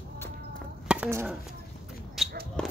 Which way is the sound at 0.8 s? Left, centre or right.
Centre.